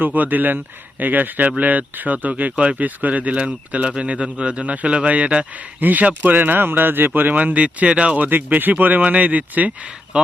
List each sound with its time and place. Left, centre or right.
0.0 s speech: right
8.3 s speech: right